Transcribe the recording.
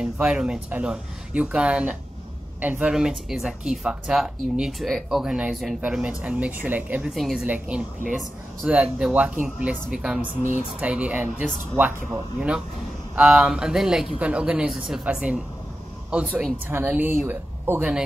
Environment alone. Environment is a key factor. You need to organize your environment and make sure like everything is like in place so that the working place becomes neat, tidy, and just workable, you know. And then like you can organize yourself as in also internally you organize.